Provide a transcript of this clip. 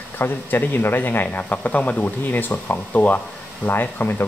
เขาจะได้ยินเราได้ยังไงนะครับ เราก็ต้องมาดูที่ในส่วนของตัว Live Commentary.